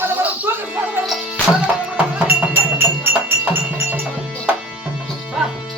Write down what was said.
தூக்கு. வா.